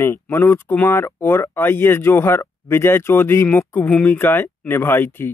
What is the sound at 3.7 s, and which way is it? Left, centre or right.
Speech, left.